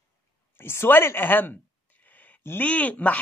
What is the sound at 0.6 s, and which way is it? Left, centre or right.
Speech, left.